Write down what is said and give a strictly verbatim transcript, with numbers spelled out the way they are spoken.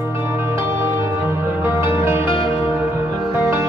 (no speech)